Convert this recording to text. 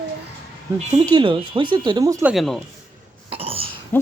তুমি কি হলো? হয়েছে তো, এটা মুসলা কেন?